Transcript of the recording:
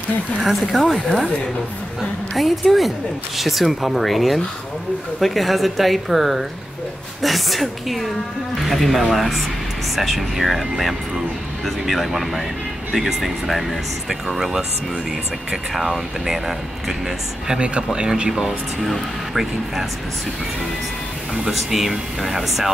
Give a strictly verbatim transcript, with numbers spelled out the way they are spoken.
How's it going, huh? How you doing? Shih Tzu and Pomeranian. Look, it has a diaper. That's so cute. Having my last session here at Lampoo. This is gonna be like one of my biggest things that I miss. The gorilla smoothie. It's like cacao and banana and goodness. Having a couple energy balls too. Breaking fast with the superfoods. I'm gonna go steam and then have a salad.